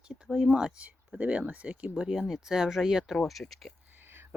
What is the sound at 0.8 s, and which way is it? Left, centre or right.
Speech, right.